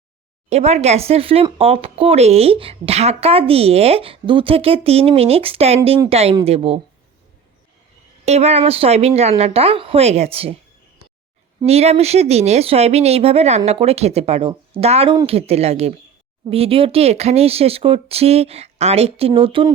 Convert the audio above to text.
এবার গ্যাসের flame of করেই ঢাকা দিয়ে 2 থেকে 3 minute standing time দেব। এবার আমার সয়াবিন রান্নাটা হয়ে গেছে। নিরামিষের দিনে সয়াবিন এইভাবে রান্না করে খেতে পারো, দারুণ খেতে লাগে। ভিডিওটি এখানেই শেষ করছি। আরেকটি নতুন।